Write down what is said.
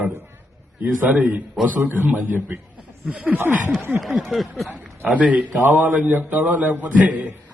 ఈసారి వసూకమ్మని చెప్పి అది కావాలని చెప్తాడో లేకపోతే.